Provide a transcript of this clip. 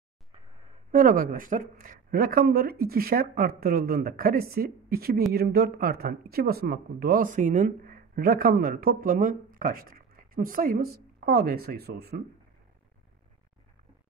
Merhaba arkadaşlar. Rakamları ikişer arttırıldığında karesi 2024 artan iki basamaklı doğal sayının rakamları toplamı kaçtır? Şimdi sayımız AB sayısı olsun.